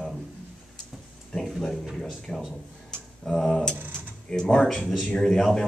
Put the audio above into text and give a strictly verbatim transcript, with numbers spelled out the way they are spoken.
Um, Thank you for letting me address the council. Uh, In March of this year, the Alabama